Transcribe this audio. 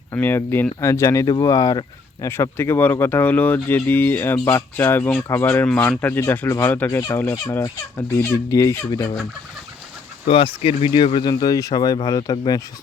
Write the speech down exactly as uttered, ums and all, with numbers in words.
আমি একদিন জানিয়ে দেবো। আর সবথেকে বড় কথা হলো, যদি বাচ্চা এবং খাবারের মানটা যদি আসলে ভালো থাকে, তাহলে আপনারা দুই দিক দিয়েই সুবিধা পাবেন। তো আজকের ভিডিও পর্যন্তই, সবাই ভালো থাকবেন, সুস্থ।